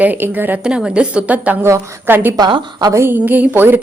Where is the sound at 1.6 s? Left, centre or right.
Right.